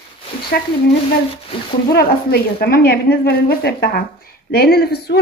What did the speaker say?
الشكل بالنسبة للكندوره الأصلية، تمام، يعني بالنسبة للوسع بتاعها، لأن اللي في الصورة.